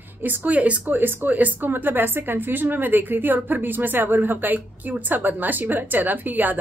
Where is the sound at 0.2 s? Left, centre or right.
Right.